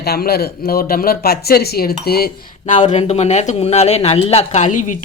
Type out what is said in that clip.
இந்த ஒரு டம்ளர் பச்சரிசி எடுத்து நான் ஒரு 2 மணி நேரத்துக்கு முன்னாலே நல்லா கழுவிட்டு.